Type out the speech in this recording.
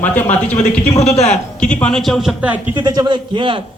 मातीमध्ये किती मृदुता आहे, किती पाण्याची आवश्यकता आहे, किती त्याच्यामध्ये हे आहे.